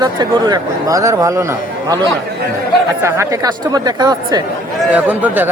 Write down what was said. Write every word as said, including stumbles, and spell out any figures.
যাচ্ছে গরুর এখন? বাজার ভালো না। ভালো না। আচ্ছা, হাটে কাস্টমার দেখা যাচ্ছে? এখন তো দেখা।